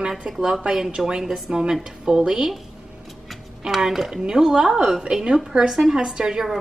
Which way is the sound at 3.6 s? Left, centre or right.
Centre.